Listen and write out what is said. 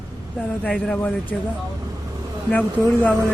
తర్వాత హైదరాబాద్ వచ్చాక నాకు తోడు కావాలి.